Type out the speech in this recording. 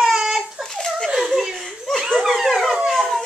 Yes, look at all of you.